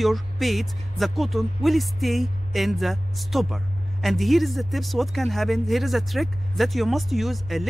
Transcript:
Your bait, the cotton will stay in the stopper. And here is the tips what can happen. Here is a trick that you must use a